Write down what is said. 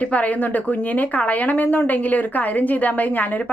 പറയുന്നുണ്ട്, കുഞ്ഞിനെ കളയണമെന്നുണ്ടെങ്കിൽ ഒരു കാര്യം ചെയ്താൽ മതി, ഞാനൊരു